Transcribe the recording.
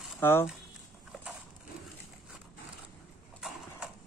हाँ।